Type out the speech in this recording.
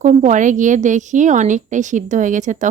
পরে গিয়ে দেখি অনেকটাই সিদ্ধ হয়ে গেছে।